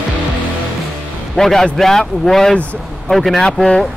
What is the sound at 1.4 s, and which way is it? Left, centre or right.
A man's voice, centre.